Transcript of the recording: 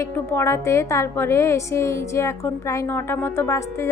একটু পড়াতে, তারপরে এসে এই যে এখন প্রায় 9টা মতো বাজতে।